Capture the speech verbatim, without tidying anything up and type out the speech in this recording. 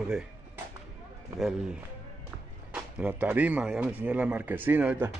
De, del, de la tarima, ya le enseñé la marquesina ahorita.